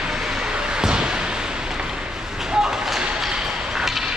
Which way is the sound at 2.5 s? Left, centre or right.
Centre.